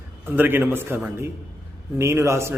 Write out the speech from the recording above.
అందరికీ నమస్కారం అండి. నేను రాసిన.